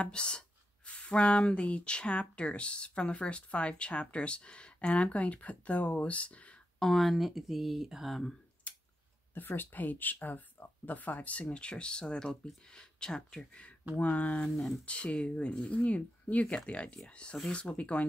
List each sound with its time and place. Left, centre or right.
0.0 s speech: centre
6.8 s speech: centre
8.6 s a sound: left
9.3 s speech: left
14.5 s speech: centre
14.9 s speech: centre